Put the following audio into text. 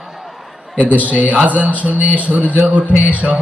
এদেশে আজান শুনে সূর্য ওঠে।